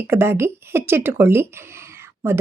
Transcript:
ಚಿಕ್ಕದಾಗಿ ಹೆಚ್ಚಿಟ್ಟುಕೊಳ್ಳಿ.